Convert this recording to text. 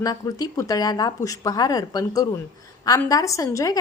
पूर्णाकृती पुतळ्याला पुष्पहार अर्पण करून आमदार संजय.